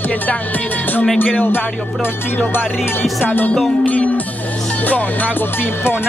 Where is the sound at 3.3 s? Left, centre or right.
Left.